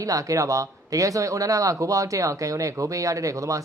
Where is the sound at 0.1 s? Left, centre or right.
Right.